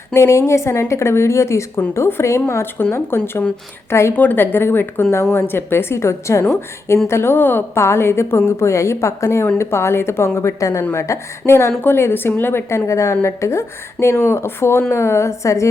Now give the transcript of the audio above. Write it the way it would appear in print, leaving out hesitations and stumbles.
నేనేం చేశానంటే ఇక్కడ వీడియో తీసుకుంటూ ఫ్రేమ్ మార్చుకుందాం, కొంచెం ట్రైపోడ్ దగ్గరకు పెట్టుకుందాము అని చెప్పేసి ఇటు వచ్చాను. ఇంతలో పాలు అయితే పొంగిపోయాయి. పక్కనే ఉండి పాలు అయితే పొంగబెట్టాను అనమాట. నేను అనుకోలేదు సిమ్లో పెట్టాను కదా అన్నట్టుగా నేను ఫోన్ సరి.